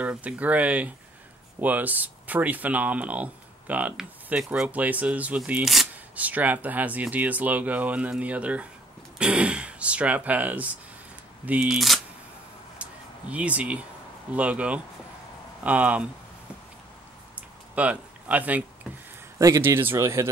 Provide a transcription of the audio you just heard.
Of the gray was pretty phenomenal. Got thick rope laces with the strap that has the Adidas logo, and then the other strap has the Yeezy logo. But I think Adidas really hit